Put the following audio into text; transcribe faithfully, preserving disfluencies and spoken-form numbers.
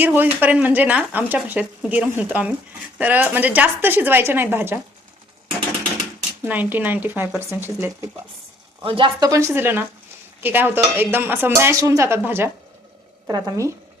गिर होईपर्यंत म्हणजे ना, आमच्या भाषेत गिर म्हणतो आम्ही, तर म्हणजे जास्त शिजवायच्या नाहीत भाज्या. Ninety ninety five percent शिजलेत की बस. जास्त पण शिजलं ना की काय होतं, एकदम असं मॅश होऊन जातात भाज्या. तर आता मी.